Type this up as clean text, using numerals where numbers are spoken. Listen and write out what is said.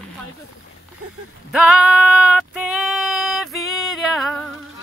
Да те видя.